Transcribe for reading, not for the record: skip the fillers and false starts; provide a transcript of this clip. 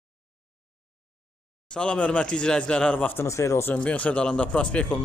Salam hörmətli izləyicilər, hər vaxtınız xeyir olsun. Bu gün Xırdalanda Prospekt.